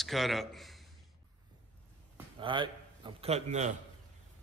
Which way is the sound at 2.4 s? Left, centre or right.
Centre.